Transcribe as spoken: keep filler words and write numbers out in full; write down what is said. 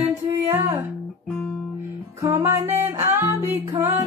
To ya. Call my name, I'll be coming.